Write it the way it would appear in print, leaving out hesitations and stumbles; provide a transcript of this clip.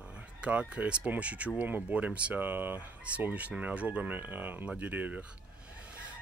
Как и с помощью чего мы боремся с солнечными ожогами на деревьях.